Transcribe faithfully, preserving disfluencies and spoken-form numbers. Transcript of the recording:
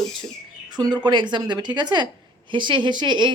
সুন্দর করে এক্সাম দেবে, ঠিক আছে? হেসে হেসে এই।